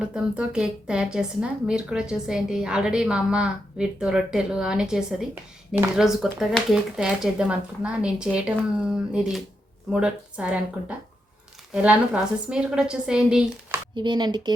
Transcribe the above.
అమృతంతో cake తయారు చేస్తున్నా, మీరు కూడా చూసేయండి. ఆల్రెడీ మా అమ్మ వీటితో రొట్టెలు అవన్నీ చేస్తుంది. నేను ఈరోజు కొత్తగా కేక్ తయారు చేద్దాం అనుకున్నా. నేను చేయటం ఇది మూడోసారి అనుకుంటా. ఎలానో ప్రాసెస్ మీరు కూడా చూసేయండి. ఇవేనండి కేక్.